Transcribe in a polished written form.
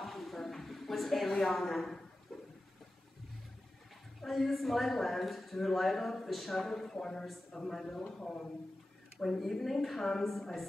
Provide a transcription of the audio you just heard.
Keeper was Eliana. I use my lamp to light up the shadowed corners of my little home. When evening comes, I